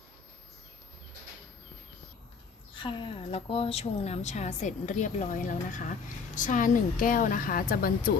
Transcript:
ค่ะ แล้วก็ชงน้ำชาเสร็จเรียบร้อยแล้วนะคะ ชา1แก้วนะคะ จะบรรจุ